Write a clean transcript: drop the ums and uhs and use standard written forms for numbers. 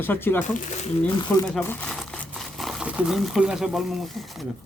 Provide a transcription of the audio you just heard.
মেশাচ্ছি দেখো, নিম খোল মেশাবো, একটু নিম খোল মেশাবো অল্প মতো। দেখো।